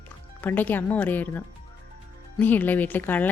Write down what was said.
പണ്ടൊക്കെ അമ്മ പറയുമായിരുന്നു, നീ ഉള്ള വീട്ടിൽ കള്ളം.